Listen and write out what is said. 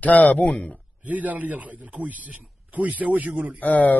تابون. زيد لي الكويس شنو؟ الكويس واش يقولوا لي؟